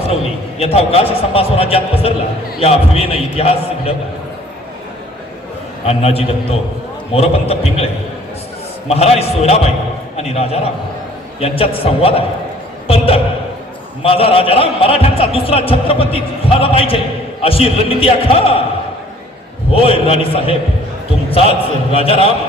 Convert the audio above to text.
पसरवली. यथावकाश संभा स्वराज्यात पसरला. या अफवेनं इतिहास घडवला. अण्णाजी दत्तो, मोरोपंत पिंगळे, महाराणी सोयराबाई आणि राजाराम यांच्यात संवाद आहे. पंत, माझा राजाराम मराठ्यांचा दुसरा छत्रपती झाला पाहिजे अशी रणनीती आखा. होय राणी साहेब, तुमचाच राजाराम.